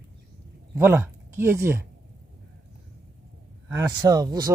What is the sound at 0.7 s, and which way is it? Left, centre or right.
Speech, centre.